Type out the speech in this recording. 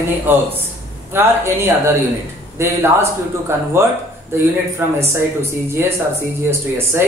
Any ergs or any other unit. They will ask you to convert the unit from SI to CGS or CGS to SI.